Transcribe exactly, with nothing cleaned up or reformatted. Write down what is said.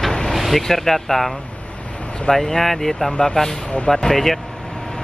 Gixxer datang, sebaiknya ditambahkan obat P Z.